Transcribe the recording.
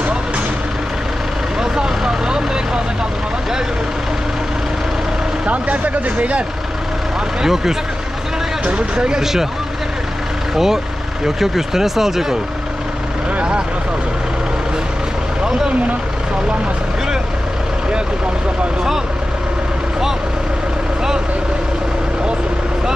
Fazla abi kaldıralım, direkt fazla kaldırmadan. Gel yürü. Tam ters takılacak beyler. Yok üst. Kırmızı dışarı gel. Dışa. O yok yok, üstüne salacak onu. Evet, üstüne salacak. Kaldırın bunu. Sallanmasın. Yürü. Gel tutmamızda fayda olur. Sal. Sal. Sal. Olsun.